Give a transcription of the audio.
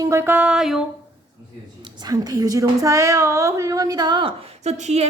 걸까요? 상태 유지. 상태 유지 동사예요. 훌륭합니다. 그래서 뒤에.